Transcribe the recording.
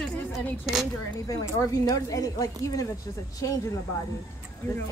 Any change or anything, like, or if you notice any, like, even if it's just a change in the body.